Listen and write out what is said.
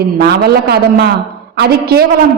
నా వల్ల కాదమ్మా, అది కేవలం.